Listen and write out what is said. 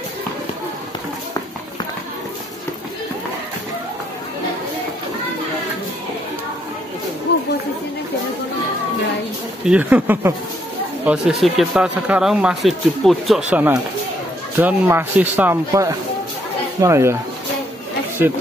Iya. Posisi kita sekarang masih di pucuk sana dan masih sampai mana ya? Situ.